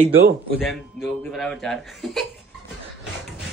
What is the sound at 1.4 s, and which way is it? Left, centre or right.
Speech, centre.